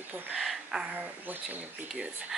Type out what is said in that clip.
People are watching your videos.